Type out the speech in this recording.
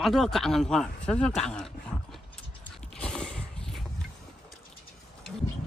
光这干干团，吃吃干干团。